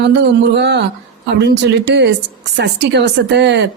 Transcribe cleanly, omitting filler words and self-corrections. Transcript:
வந்து முருகா அப்படின்னு சொல்லிட்டு சஷ்டி கவசத்தை